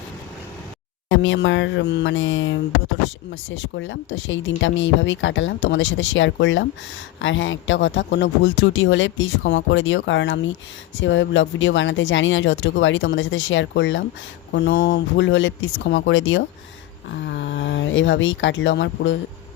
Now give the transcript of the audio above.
আমি আমার মানে ব্রত শেষ করলাম। তো সেই দিনটা আমি এইভাবেই কাটালাম, তোমাদের সাথে শেয়ার করলাম। আর হ্যাঁ, একটা কথা, কোনো ভুল ত্রুটি হলে প্লিজ ক্ষমা করে দিও, কারণ আমি সেভাবে ব্লগ ভিডিও বানাতে জানি না, যতটুকু পারি তোমাদের সাথে শেয়ার করলাম। কোনো ভুল হলে প্লিজ ক্ষমা করে দিও। আর এভাবেই কাটলো আমার পুরো।